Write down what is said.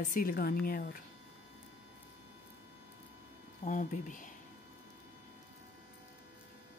ऐसी लगानी है और पाँव पे भी।